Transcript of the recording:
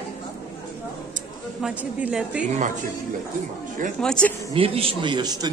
Macie bilety? Macie bilety, macie. Macie? Mieliśmy jeszcze.